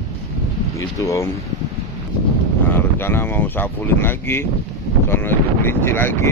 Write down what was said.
Gitu Om. Nah, rencana mau sapulin lagi, soalnya itu kelinci lagi.